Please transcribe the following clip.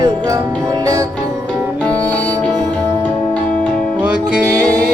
యుగములకు నీవు ఒకే.